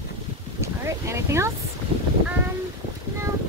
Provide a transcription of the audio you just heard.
All right, anything else? No.